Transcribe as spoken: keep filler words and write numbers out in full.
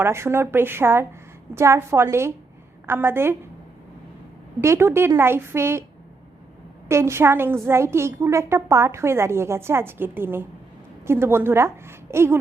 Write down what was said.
পড়াশুনোর প্রেশার, যার ফলে আমাদের day to day লাইফে টেনশান, এংজাইটি এইগুলো একটা পার্ট হয়ে দাঁড়িয়ে গেছে আজকের দিনে। কিন্তু বন্ধুরা, এইগুলো।